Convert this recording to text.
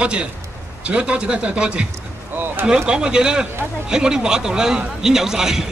多謝，除咗多謝咧，真係多謝。我講嘅嘢咧，喺我啲畫度咧已經有晒。